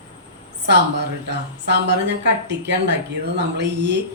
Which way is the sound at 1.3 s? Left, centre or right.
Right.